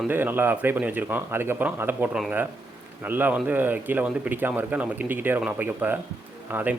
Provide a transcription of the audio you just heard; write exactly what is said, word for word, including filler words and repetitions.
வந்து நல்லா ஃப்ரை பண்ணி வச்சுருக்கோம். அதுக்கப்புறம் அதை போட்டுறணுங்க. நல்லா வந்து கீழே வந்து பிடிக்காமல் இருக்க நம்ம கிண்டிக்கிட்டே இருக்கணும் அப்போக்கப்போ. அதையும்.